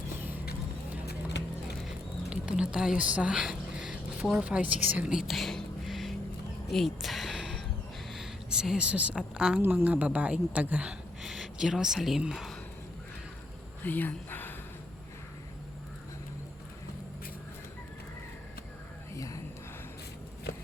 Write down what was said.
Dito na tayo sa 4, 5, 6, 7, 8. 8. Si Jesus at ang mga babaeng taga Jerusalem. Ayan. Ayan.